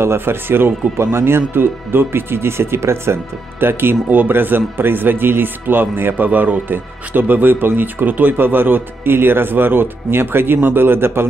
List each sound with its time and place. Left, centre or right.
0.0 s speech: right